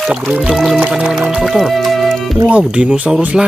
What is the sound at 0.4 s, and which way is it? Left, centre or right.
Music, centre.